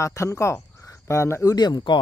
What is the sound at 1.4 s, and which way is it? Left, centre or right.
Speech, left.